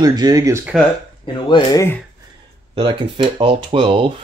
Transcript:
Jig is cut in a way that I can fit all 12.